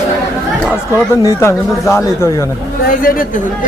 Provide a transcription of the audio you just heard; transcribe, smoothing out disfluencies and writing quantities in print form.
কাঁচকলা তো নিতাম, কিন্তু জালই তো এখানে।